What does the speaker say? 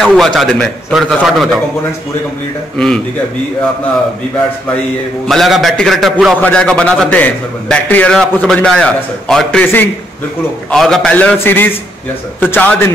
हुआ 4 दिन में? थोड़ा सा शॉर्ट में बताओ। कंपोनेंट्स पूरे कंप्लीट है, ठीक है। बी अपना we bat supply ये वो, मतलब अगर बैटरी कनेक्टर पूरा उखड़ जाएगा बना सकते हैं, बैटरी एरर आपको समझ में आया, और ट्रेसिंग बिल्कुल ओके, और अगर parallel series, yes sir. तो 4 दिन।